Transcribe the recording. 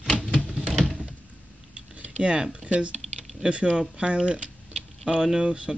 Yeah, because if you're a pilot, oh no, so.